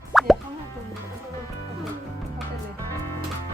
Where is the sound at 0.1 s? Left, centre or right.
Centre.